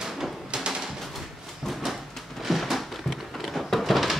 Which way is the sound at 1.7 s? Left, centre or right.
Centre.